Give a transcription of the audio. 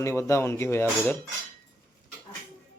बद्दा वनगी होया अगोदर.